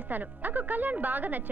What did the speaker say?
నాకు కళ్యాణ్ బాగా నచ్చాడు.